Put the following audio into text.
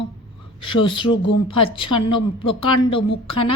শ্বশ্রু গুম্ফাচ্ছন্ন প্রকাণ্ড মুখখানা।